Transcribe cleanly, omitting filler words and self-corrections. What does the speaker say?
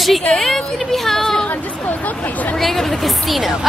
She is going to be home. Undisclosed location. We're going to go to the casino.